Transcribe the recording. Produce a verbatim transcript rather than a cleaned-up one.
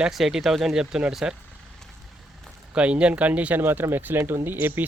Lakhs eighty thousand చెప్తున్నాడు sir. ఒక engine condition మాత్రం ఎక్సలెంట్ ఉంది. ఏపీ.